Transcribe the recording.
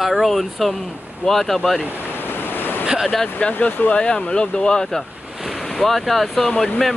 Around some water body. That's just who I am. I love the water. Water has so much memory.